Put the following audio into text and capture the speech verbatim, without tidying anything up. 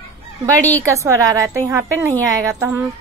बड़ी ई का स्वर आ रहा है, तो यहाँ पे नहीं आएगा, तो हम।